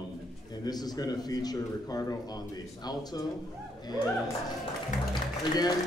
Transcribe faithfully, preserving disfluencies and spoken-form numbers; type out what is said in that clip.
And this is gonna feature Ricardo on the alto. And again,